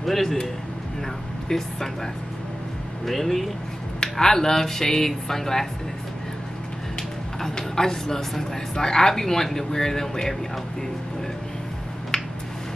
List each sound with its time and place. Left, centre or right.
0.0 s a man's voice: centre
1.5 s speech: centre
3.1 s speech: centre
4.0 s speech: centre
7.0 s speech: centre